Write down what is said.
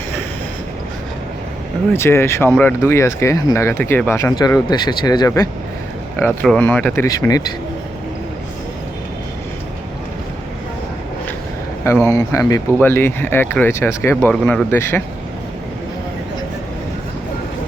রয়েছে সম্রাট 2 আজকে ঢাকা থেকে ভাসানচরের উদ্দেশ্যে ছেড়ে যাবে রাত্র 9টা 30 মিনিট। এবং এমবি পূবালী 1 রয়েছে আজকে বরগুনার উদ্দেশ্যে।